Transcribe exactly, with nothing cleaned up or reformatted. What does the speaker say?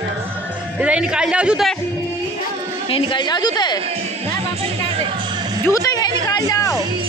इधर ही निकाल जाओ जूते, यहीं निकाल जाओ जूते, जूते यहीं निकाल जाओ।